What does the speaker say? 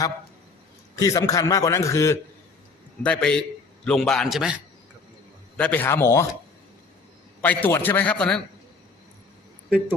ครับ ที่สำคัญมากกว่านั้นก็คือ ได้ไปโรงพยาบาลใช่ไหม ได้ไปหาหมอ ไปตรวจใช่ไหมครับ ตอนนั้น ไปต